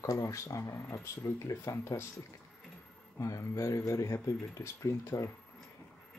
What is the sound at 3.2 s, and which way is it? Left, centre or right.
Speech, left.